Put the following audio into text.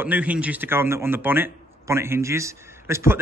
Got new hinges to go on the bonnet hinges. Let's put